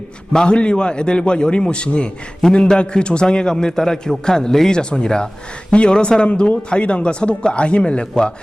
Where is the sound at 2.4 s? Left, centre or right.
Centre.